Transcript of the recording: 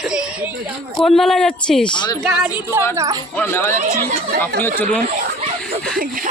কোন মেলায় যাচ্ছিস? আমরা মেলা যাচ্ছি, আপনিও চলুন।